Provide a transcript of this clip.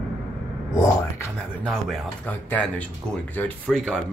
Why? Come out of nowhere. I have to go down there recording because I had three guys.